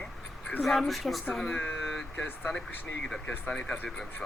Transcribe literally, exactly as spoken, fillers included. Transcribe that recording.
Kızarmış Mısır, kestane. e, kestane kışın iyi gider. Kestaneyi tercih ederim şu an.